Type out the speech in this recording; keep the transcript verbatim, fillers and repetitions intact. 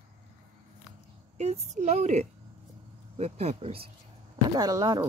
It's loaded with peppers. I got a lot of